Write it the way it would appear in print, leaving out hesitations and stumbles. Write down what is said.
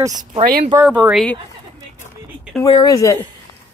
Spraying Burberry. Where is it?